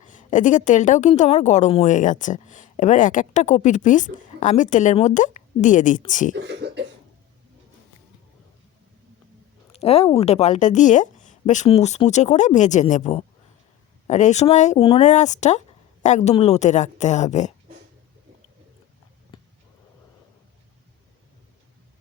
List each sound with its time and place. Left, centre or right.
0.0 s a woman's voice: left
6.4 s speech: right
9.7 s a woman's voice: centre